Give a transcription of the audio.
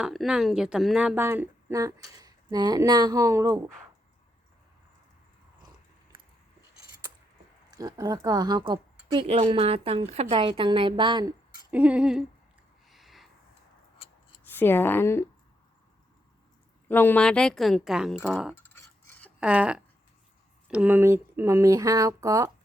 นั่งอยู่ต๋ามหน้าบ้าน หน้าห้องลูก แล้วก็เฮาก็ปิ๊กลงมาตังขั้นไดตังในบ้าน เสียอัน ลงมาได้เกิ่งก๋างก็บ่มีฮาวเกาะ